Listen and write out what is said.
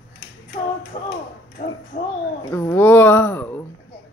Whoa.